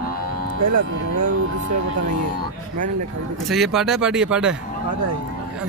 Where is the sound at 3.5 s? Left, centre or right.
Centre.